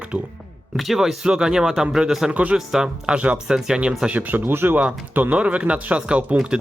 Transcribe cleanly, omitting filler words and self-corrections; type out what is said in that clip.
Gdzie Weissfloga nie ma, tam Bredesen korzysta, a że absencja Niemca się przedłużyła, to Norweg natrzaskał punkty.